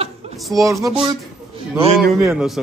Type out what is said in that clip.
Сложно будет, но... Я не умею на самом.